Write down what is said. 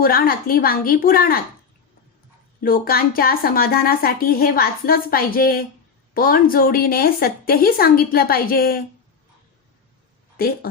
पुराणातली वांगी पुराणात. लोकांच्या समाधानासाठी हे वाचलंच पाहिजे, पण जोडीने सत्यही सांगितलं पाहिजे. ते.